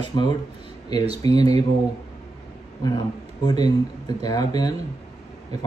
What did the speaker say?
Mode is being able, when I'm putting the dab in, if